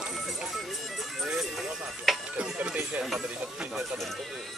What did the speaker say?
Quero ter injetado ali, já tinha injetado ali.